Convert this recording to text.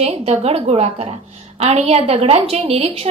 दगड गोळा करा आणि या दगडांचे निरीक्षण.